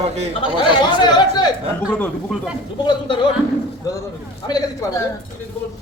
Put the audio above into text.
দুপুগুলো তো, দুপুগুলো তো। দুপুগুলো তুলতে হবে, ওঠ। আমি রেখে দিতে পারবো।